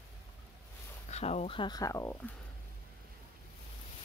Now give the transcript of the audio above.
เขาค่ะเขา